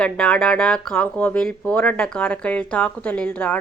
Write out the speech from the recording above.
நாடான காங்கோவில் போராட்டக்காரர்கள் தாக்குதலில்.